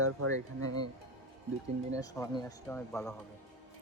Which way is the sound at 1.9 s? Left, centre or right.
Centre.